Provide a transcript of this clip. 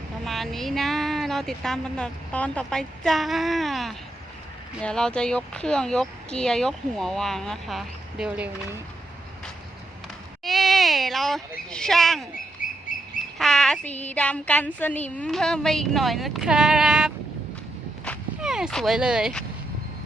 ประมาณนี้นะ เราติดตามกันตอนต่อไปจ้า เดี๋ยวเราจะยกเครื่องยกเกียร์ยกหัววางนะคะ เร็วๆนี้ นี่เราช่าง ทาสีดำกันสนิมเพิ่มไปอีกหน่อยนะครับ แหม่สวยเลย